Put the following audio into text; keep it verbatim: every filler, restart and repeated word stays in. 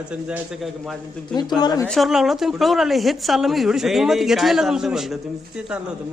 जायचं काय माझं तुमचं मी तुम्हाला विचारू लागलो, तुम्ही पळून आले. हेच चाललं, मी व्हिडिओ शूटिंग मध्ये घेतलेलं तुमचं विषय. म्हणलं तुम्ही ते चाललं होतं.